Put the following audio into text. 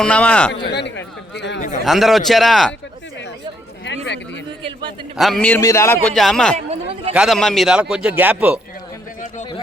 ఉన్నామా? అందరూ వచ్చారా? మీరు అలా కొంచెం అమ్మా, కాదమ్మా, మీరు అలా కొంచెం గ్యాప్.